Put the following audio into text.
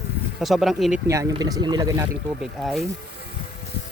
Sa sobrang init niya, yung nilagay nating tubig ay